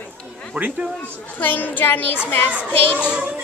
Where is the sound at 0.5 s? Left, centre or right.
Right.